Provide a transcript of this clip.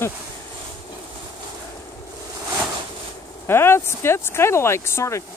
That's kind of like sort of